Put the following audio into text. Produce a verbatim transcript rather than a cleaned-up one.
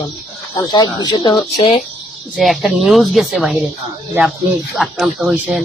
কারণ সাহেব, বিষয়টা হচ্ছে যে একটা নিউজ গেছে বাইরে যে আপনি আক্রান্ত হয়েছেন।